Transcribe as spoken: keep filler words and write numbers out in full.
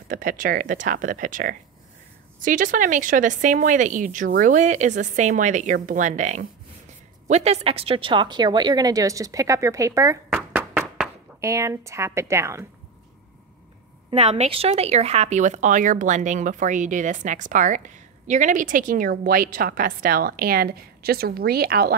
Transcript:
The picture, the top of the picture. So you just wanna make sure the same way that you drew it is the same way that you're blending. With this extra chalk here, what you're gonna do is just pick up your paper and tap it down. Now make sure that you're happy with all your blending before you do this next part. You're gonna be taking your white chalk pastel and just re-outline.